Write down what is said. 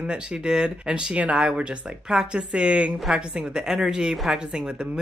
That she did. And she and I were just like practicing with the energy, practicing with the